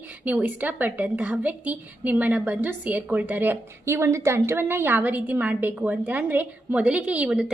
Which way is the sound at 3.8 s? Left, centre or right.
Right.